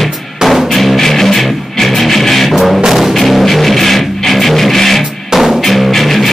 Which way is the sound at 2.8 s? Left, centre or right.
Centre.